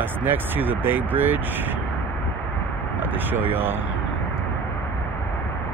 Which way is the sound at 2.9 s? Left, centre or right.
Right.